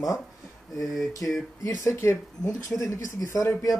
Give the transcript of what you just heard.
Και ήρθε και μου έδειξε μια τεχνική στην κιθάρα η οποία